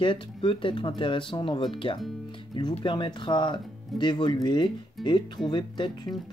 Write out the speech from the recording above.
Peut être intéressant dans votre cas. Il vous permettra d'évoluer et de trouver peut-être une